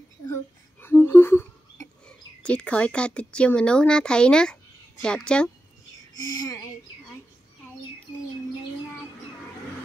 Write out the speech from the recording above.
ជាតិក្រោយកើតទៅជាមនុស្សណាថៃណាប្រាប់ចឹង។ ហើយ។